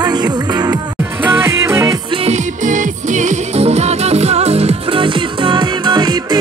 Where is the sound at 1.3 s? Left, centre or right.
Right.